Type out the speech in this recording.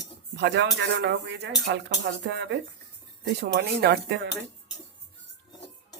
ভাজাও যেন না হয়ে যায়, হালকা ভাজতে হবে, তাই সমানেই নাড়তে হবে।